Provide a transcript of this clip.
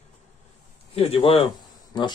И одеваю наш.